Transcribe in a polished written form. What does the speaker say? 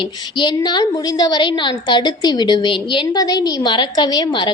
என்னால் முடிந்தவரை நான் தடுத்து விடுவேன் என்பதை நீ மறக்கவே மறக்க.